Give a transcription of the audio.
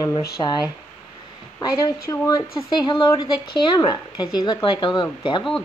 Camera shy. Why don't you want to say hello to the camera? Because you look like a little devil,